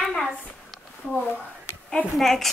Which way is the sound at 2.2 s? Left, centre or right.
Centre.